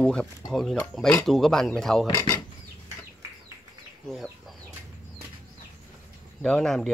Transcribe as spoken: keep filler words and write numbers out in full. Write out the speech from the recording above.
ครับพ่อพี่น้องใบตูกับบ้านไม่เท่าครับ นี่ครับ เดี๋ยวน้ำเดือด